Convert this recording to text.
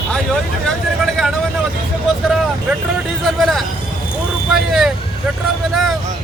ಆ ಯೋಜನೆಗಳಿಗೆ ಹಣವನ್ನು ಒದಗಿಸೋಕ್ಕೋಸ್ಕರ ಪೆಟ್ರೋಲ್ ಡೀಸೆಲ್ ಬೆಲೆ 3 ರೂಪಾಯಿ ಪೆಟ್ರೋಲ್ ಬೆಲೆ.